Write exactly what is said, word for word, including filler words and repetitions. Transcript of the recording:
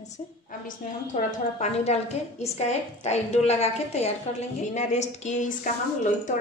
ऐसे। अब इसमें हम थोड़ा थोड़ा पानी डाल के इसका एक टाइट डो लगा के तैयार कर लेंगे। बिना रेस्ट किए इसका हम लोई तोड़।